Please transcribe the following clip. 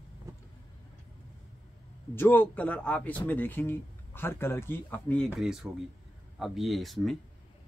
जो कलर आप इसमें देखेंगी हर कलर की अपनी एक ग्रेस होगी। अब ये इसमें।